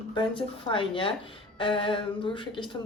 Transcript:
Będzie fajnie, bo już jakieś tam